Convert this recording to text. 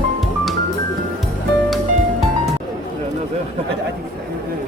네, 안녕하세요.